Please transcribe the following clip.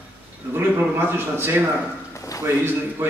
Vrlo je problematična cena koja